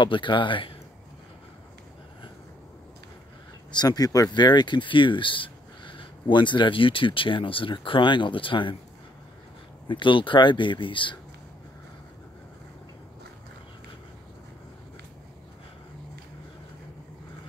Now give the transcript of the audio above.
Public eye. Some people are very confused. Ones that have YouTube channels and are crying all the time. Like little crybabies.